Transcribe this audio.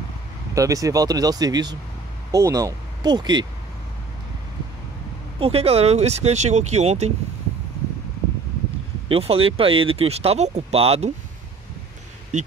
Para ver se ele vai autorizar o serviço ou não. Por quê? Porque, galera, esse cliente chegou aqui ontem. Eu falei para ele que eu estava ocupado e